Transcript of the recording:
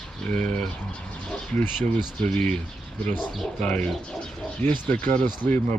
Плющелистові проростають. Є така рослина.